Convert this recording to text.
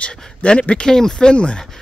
Then it became Finland.